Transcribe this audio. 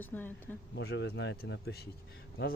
Знаєте. Може, ви знаєте, напишіть. Вона.